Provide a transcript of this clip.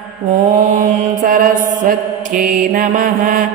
ॐ सरस्वत्यै नमः।